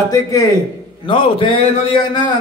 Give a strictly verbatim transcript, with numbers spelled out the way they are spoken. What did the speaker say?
Fíjate que, no, ustedes no digan nada.